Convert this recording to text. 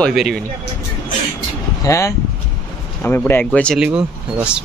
କହିପାରିବିନି। ହଁ, ଆମେ ଏପଟେ ଆଗୁଆ ଚାଲିବୁ।